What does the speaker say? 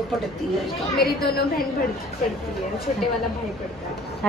पढ़ती है। मेरी दोनों बहन पढ़ती है, छोटे वाला भाई पढ़ता है।